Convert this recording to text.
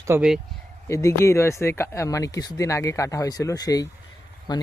তবে এদিকেই রয়েছে, মানে কিছুদিন আগে কাটা হয়েছিল সেই মানে।